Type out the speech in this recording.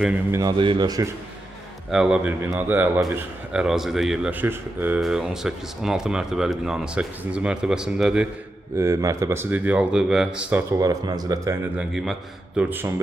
Premium binada yerləşir. Əla bir binada, əla bir ərazidə yerləşir. 18-16 mərtəbəli binanın 8-ci mərtəbəsindədir. Mərtəbəsi də idealdır və start olaraq mənzilə təyin edilən qiymət 415.